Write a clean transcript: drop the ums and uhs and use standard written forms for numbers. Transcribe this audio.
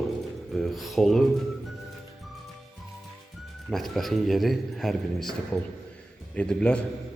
Xolu, mətbəxin yeri, hər birini istipol ediblər.